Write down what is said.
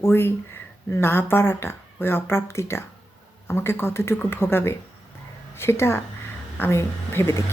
ওই না পারাটা, ওই অপ্রাপ্তিটা আমাকে কতটুকু ভোগাবে সেটা আমি ভেবে দেখি।